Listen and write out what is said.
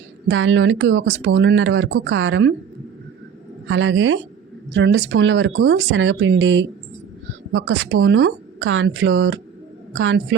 దానిలోనికి ఒక స్పూనున్నర వరకు కారం, అలాగే 2 స్పూన్ల వరకు శనగపిండి, 1 స్పూను కార్న్ఫ్లోర్.